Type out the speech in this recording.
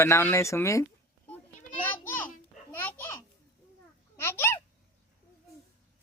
બનાવને સુમિત?